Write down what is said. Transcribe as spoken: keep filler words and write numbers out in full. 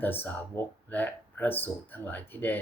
ตสาวกและพระสูตรทั้งหลายที่ได้